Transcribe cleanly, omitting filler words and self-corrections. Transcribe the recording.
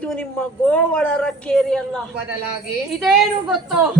ಇದು ನಿಮ್ಮ ಗೋವಳರ ಕೇರಿ ಅಲ್ಲ. ಬದಲಾಗಿ ಇದೇನು ಗೊತ್ತೋ?